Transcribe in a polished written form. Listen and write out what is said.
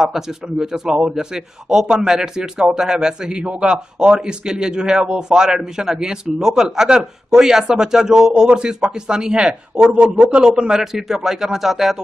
आपका system UHS Lahore जैसे open merit seats का होता है वैसे ही होगा। और इसके लिए जो है वो for admission against local, अगर कोई ऐसा बच्चा जो ओवरसीज पाकिस्तानी है और वो local open merit seat पे अप्लाई करना चाहता है तो।